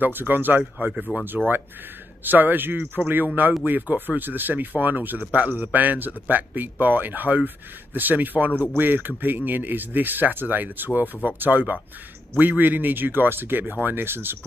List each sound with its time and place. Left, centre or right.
0.0 s speech: right
2.2 s a man's voice: right